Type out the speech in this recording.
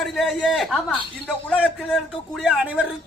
ஆமா. இந்த உலகத்தில் இருக்கக்கூடிய அனைவருக்கும்.